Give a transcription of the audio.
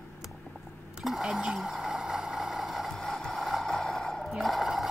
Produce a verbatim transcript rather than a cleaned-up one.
Too edgy. Yep.